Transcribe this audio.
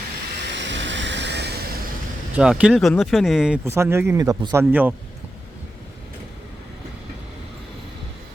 자, 길 건너편이 부산역입니다. 부산역.